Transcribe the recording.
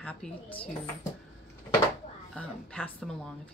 Happy to pass them along if